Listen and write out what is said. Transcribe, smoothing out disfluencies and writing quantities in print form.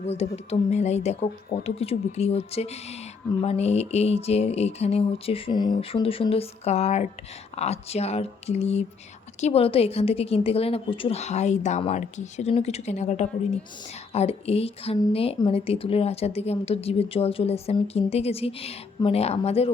বলতে পারি। তো মেলায় দেখো কত কিছু বিক্রি হচ্ছে, মানে এই যে এইখানে হচ্ছে সুন্দর সুন্দর স্কার্ট, আচার, ক্লিপ। কী বলতো, এখান থেকে কিনতে গেলে না প্রচুর হাই দাম আর কি, সেজন্য কিছু কেনাকাটা করিনি। আর এইখানে মানে তেঁতুলের আচার দেখে আমার তো জিভে জল চলে এসেছে, আমি কিনতে গেছি। মানে আমাদের।